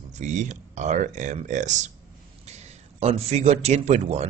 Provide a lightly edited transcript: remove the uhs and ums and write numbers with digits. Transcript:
VRMS. On figure 10.1,